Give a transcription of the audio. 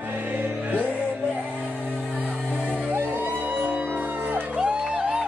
Baby.